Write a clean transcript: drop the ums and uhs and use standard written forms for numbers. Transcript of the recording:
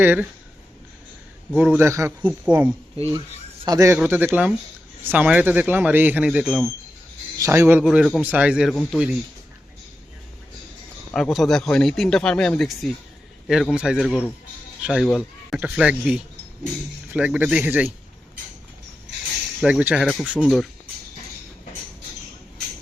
এর গরু দেখা খুব কম। এই সাদেক এগ্রোতে দেখলাম, সামারিতে দেখলাম, আর এইখানেই দেখলাম শাহিওয়াল গরু এরকম সাইজ, এরকম তৈরি, আর কোথাও দেখা হয়নি। এই তিনটা ফার্মে আমি দেখছি এরকম সাইজের গরু শাহিওয়াল। একটা ফ্ল্যাগ বি, ফ্ল্যাগ বিটা দেখে যাই। ফ্ল্যাগ বি চেহারা খুব সুন্দর।